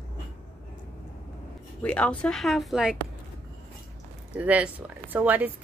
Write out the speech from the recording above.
We also have like this one. So what is